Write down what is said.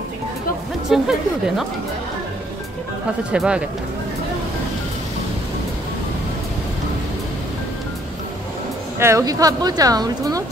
이거 한 7, 8kg 되나? 가서 재봐야겠다. 야, 여기 가보자. 우리 도넛.